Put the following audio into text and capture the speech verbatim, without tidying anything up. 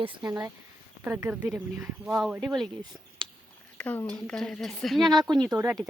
Guys, ഞങ്ങളെ പ്രകൃതി രമണീയമായ, വാവ്, അടിപൊളി ഗേസ്. ഞങ്ങളെ കുഞ്ഞിത്തോട് കാട്ടി.